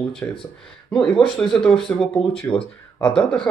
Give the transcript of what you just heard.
Получается. Ну и вот что из этого всего получилось. А Дада.